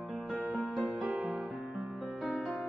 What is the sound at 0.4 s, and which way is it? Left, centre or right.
Music, left.